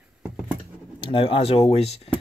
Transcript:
Now, as always,